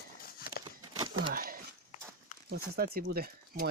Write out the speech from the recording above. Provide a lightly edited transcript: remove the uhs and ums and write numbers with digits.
Ой. Оце, кстати, буде моя.